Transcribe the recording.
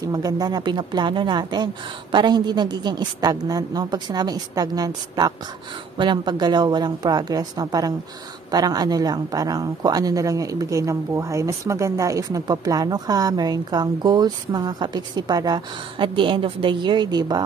Maganda na pinaplano natin para hindi nagiging stagnant, no? Pag sinabing stagnant, stuck, walang paggalaw, walang progress, no? Parang ano lang, parang kung ano na lang yung ibigay ng buhay. Mas maganda if nagpaplano ka, meron kang goals, mga kapixie, para at the end of the year, di ba?